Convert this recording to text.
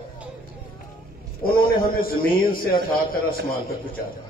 उन्होंने हमें जमीन से उठाकर आसमान पर पहुंचा।